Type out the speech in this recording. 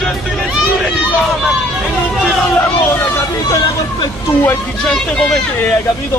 Gente che muore di fame e non lavora, capito? E la colpa è tua e di gente come te, hai capito?